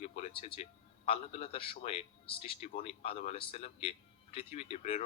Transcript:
বলেছে যে আল্লাহ তাআলা তার সময়ে সৃষ্টি বনি আদম আলাইহিসসালামকে পৃথিবীতে প্রেরণ।